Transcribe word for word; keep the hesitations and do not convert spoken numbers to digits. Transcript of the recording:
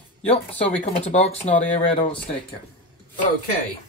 Ja, så vi kommer tillbaks när det är redo att steka. Okej.